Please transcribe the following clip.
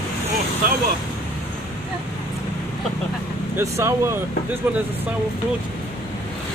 Oh, sour. It's sour. This one is a sour fruit.